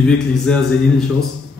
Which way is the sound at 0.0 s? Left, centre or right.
Centre.